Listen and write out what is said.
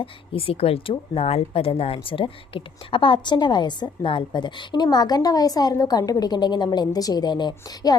Is equal to 40 എന്ന answer കിട്ടും. അപ്പോൾ അച്ഛന്റെ വയസ്സ് 40. ഇനി മകന്റെ വയസ്സായിരുന്നു കണ്ടുപിടിക്കണ്ടെങ്കിൽ നമ്മൾ എന്ത് ചെയ്തേനെ? ഈ